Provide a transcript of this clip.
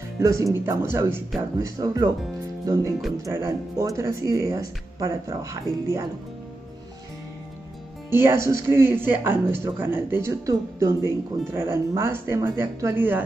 Los invitamos a visitar nuestro blog, donde encontrarán otras ideas para trabajar el diálogo. Y a suscribirse a nuestro canal de YouTube, donde encontrarán más temas de actualidad.